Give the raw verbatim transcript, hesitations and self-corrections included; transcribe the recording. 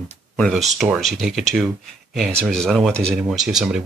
One of those stores you take it to, and somebody says, I don't want these anymore. See if somebody